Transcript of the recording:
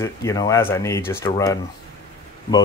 it, you know, as I need just to run.